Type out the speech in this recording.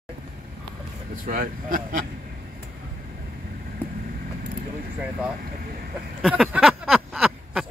That's right. Did you lose your train of thought?